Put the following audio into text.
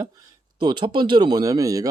또 첫 번째로 뭐냐면 얘가